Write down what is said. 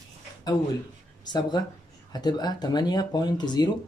أول صبغة هتبقى 8.0.